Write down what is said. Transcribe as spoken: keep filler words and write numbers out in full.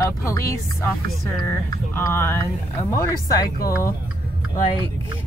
A police officer on a motorcycle, like.